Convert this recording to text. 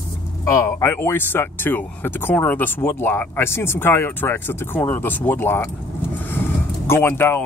I always set two at the corner of this woodlot. I seen some coyote tracks at the corner of this woodlot going down.